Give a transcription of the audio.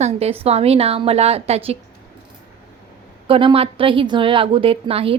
सांगते, स्वामी ना मला त्याची कणमात्रही झळ लागू देत नाहीत.